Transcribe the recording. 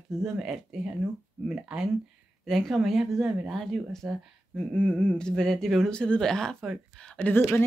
Videre med alt det her nu? Min egen, hvordan kommer jeg videre i mit eget liv? Altså, det bliver jo nødt til at vide, hvad jeg har folk. Og det ved man.